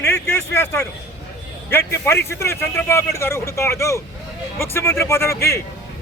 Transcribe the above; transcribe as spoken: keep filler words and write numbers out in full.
నేను కేసు వేస్తాను. ఎట్టి పరిస్థితుల్లో చంద్రబాబు నాయుడు గారు అర్హుడు కాదు ముఖ్యమంత్రి పదవికి.